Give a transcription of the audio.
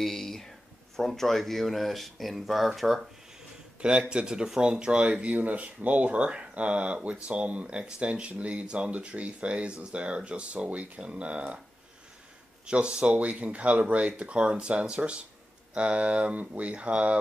The front drive unit inverter connected to the front drive unit motor with some extension leads on the three phases there, just so we can calibrate the current sensors. We have